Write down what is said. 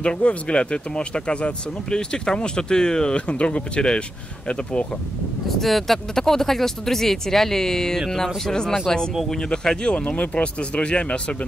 Другой взгляд, это может оказаться, ну, привести к тому, что ты друга потеряешь. Это плохо. То есть до такого доходило, что друзей теряли на почве разногласий? Слава богу, не доходило, но мы просто с друзьями, особенно